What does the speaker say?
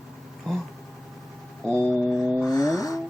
오.